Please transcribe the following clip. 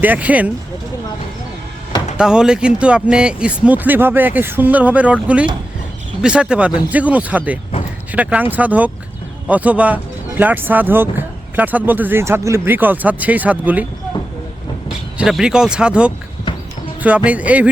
দেখেন তাহলে কিন্তু আপনি স্মুথলিভাবে একে সুন্দরভাবে রডগুলি বিছাইতে পারবেন যে কোনো ছাদে, সেটা ক্রাং ছাদ হোক অথবা ফ্ল্যাট ছাদ হোক। ফ্ল্যাট ছাদ বলতে যে ছাদগুলি ব্রিকল ছাদ, সেই ছাদগুলি, সেটা ব্রিকল ছাদ হোক। সো আপনি এই